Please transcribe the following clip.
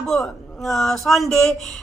अब सन्डे।